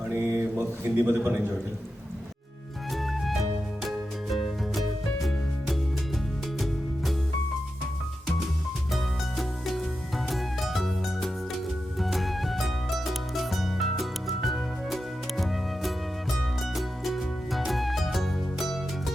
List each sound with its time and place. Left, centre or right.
0.1 s speech: right
3.0 s music: centre
10.2 s music: centre